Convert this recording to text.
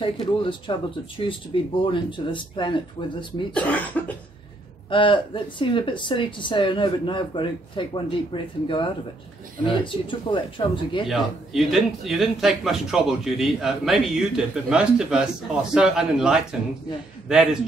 Taken all this trouble to choose to be born into this planet with this meat suit. That seems a bit silly to say, oh no, but now I've got to take one deep breath and go out of it. I mean, you took all that trouble to get there. You didn't take much trouble, Judy. Maybe you did, but most of us are so unenlightened that it's